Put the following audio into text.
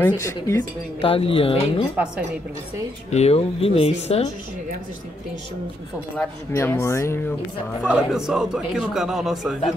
Italiano. Eu, Vanessa. Minha mãe, meu pai. Fala pessoal, tô aqui no canal Nossa Vida.